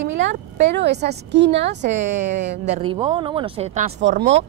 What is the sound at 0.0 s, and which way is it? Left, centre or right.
A woman's voice, right.